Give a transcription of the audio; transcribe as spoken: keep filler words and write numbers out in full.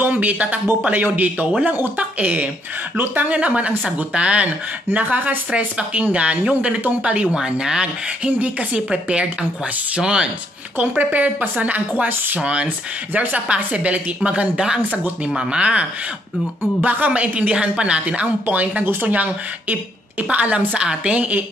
Zombie, tatakbo palayo dito, walang utak eh. Lutang na naman ang sagutan. Nakaka-stress pakinggan yung ganitong paliwanag. Hindi kasi prepared ang questions. Kung prepared pa sana ang questions, there's a possibility maganda ang sagot ni Mama. Baka maintindihan pa natin ang point na gusto niyang ip- ipaalam sa atin,